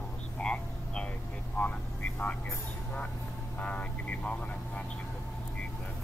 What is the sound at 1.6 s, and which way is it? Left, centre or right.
Vehicle, left.